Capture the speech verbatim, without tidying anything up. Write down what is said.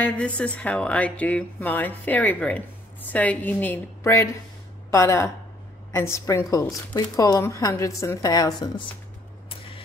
This is how I do my fairy bread. So you need bread, butter and sprinkles. We call them hundreds and thousands.